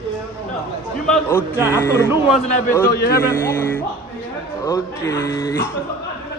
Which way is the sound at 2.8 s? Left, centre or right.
Left.